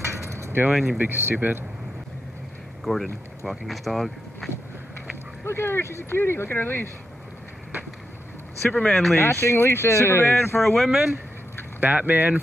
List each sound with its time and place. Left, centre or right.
0.0 s keys jangling: right
0.7 s speech: centre
0.9 s speech: right
2.8 s speech: centre
5.4 s speech: left
8.8 s speech: centre
9.1 s speech: left
10.6 s speech: centre
11.8 s speech: right